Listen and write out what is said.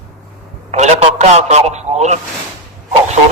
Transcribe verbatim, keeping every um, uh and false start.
แล้วก็เก้าสองศูนย์ หกศูนย์